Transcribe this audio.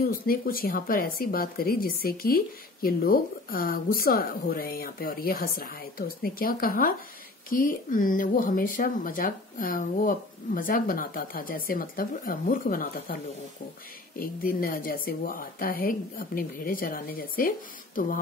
उसने कुछ यहाँ पर ऐसी बात करी जिससे कि ये लोग गुस्सा हो रहे हैं यहाँ पे और ये हंस रहा है। तो उसने क्या कहा कि वो हमेशा मजाक बनाता था, जैसे मतलब मूर्ख बनाता था लोगों को। एक दिन जैसे वो आता है अपनी भेड़ें चराने जैसे, तो वहां।